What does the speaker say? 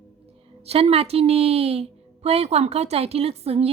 ฉันมาที่นี่เพื่อให้ความเข้าใจที่ลึกซึ้ง